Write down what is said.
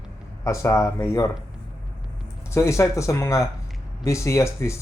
As a mayor. So isa ito sa mga busiest.